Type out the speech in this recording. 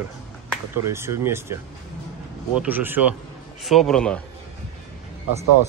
Которые все вместе. Вот уже все собрано. Осталось.